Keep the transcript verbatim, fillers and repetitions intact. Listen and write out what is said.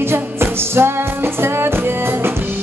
这才算特别。